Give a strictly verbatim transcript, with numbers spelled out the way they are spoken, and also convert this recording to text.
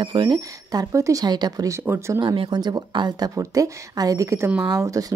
পরে নে, তারপরে তুই শাড়িটা পরিস। ওর জন্য আমি এখন যাবো আলতা পরতে। আর এদিকে তো মাও তো।